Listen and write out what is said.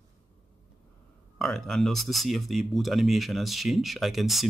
Alright, and just to see if the boot animation has changed, I can